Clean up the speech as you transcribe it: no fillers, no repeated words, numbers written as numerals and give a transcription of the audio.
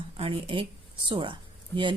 आणि 1 16.